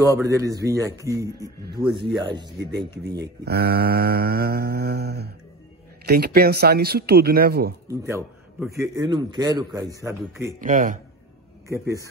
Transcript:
Obra deles virem aqui, duas viagens que tem que vir aqui. Ah. Tem que pensar nisso tudo, né, vô? Então, porque eu não quero, Caio, sabe o quê? É. Que a pessoa